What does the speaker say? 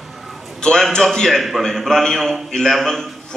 तो हम चौथी आयत पढ़ें, इब्रानियों 11।